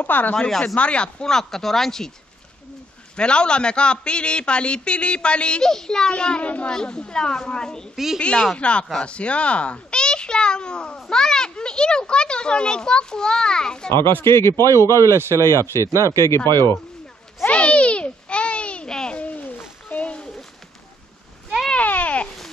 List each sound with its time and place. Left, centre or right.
0.0 s speech: left
0.4 s a child's voice: centre
1.2 s a child's voice: centre
3.2 s a man's voice: centre
5.6 s a child's voice: centre
7.9 s a woman's voice: centre
8.2 s a man's voice: centre
14.2 s a man's voice: left
14.9 s speech: right
16.3 s a man's voice: left
17.5 s a sound: left
19.1 s a sound: left
21.7 s a sound: left